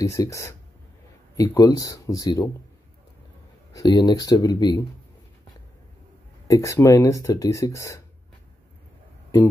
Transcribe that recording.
36 equals 0. So your next step will be x minus 36.